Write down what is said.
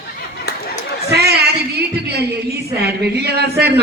Sir அது வீட்டுக்குள்ள எலி சார், வெளியில தான் சார்.